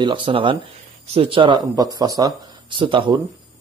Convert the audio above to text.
Dilaksanakan secara empat fasa setahun.